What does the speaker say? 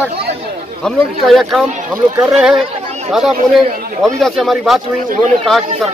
हम लोग का यह काम हम लोग कर रहे हैं। दादा बोले, बॉबीदा से हमारी बात हुई, उन्होंने कहा कि।